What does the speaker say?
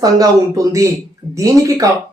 ఉంటుంది. దీనికి